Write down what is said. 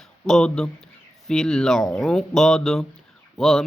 কদ ফিল উকদ।